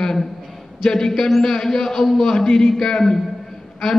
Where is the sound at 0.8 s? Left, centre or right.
Centre.